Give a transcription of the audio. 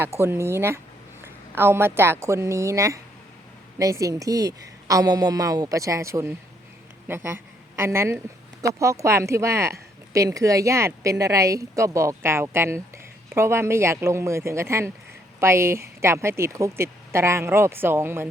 คนนี้นะ เอามาจากคนนี้นะ ในสิ่งที่เอามามอมเมาประชาชน นะคะ อันนั้นก็เพราะความที่ว่าเป็นเครือญาติเป็นอะไรก็บอกกล่าวกัน เพราะว่าไม่อยากลงมือถึงกระทั่งไปจับให้ติดคุกติดตารางรอบสองเหมือน